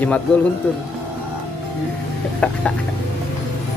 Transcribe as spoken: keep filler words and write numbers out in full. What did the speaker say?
Jimat gue luntur.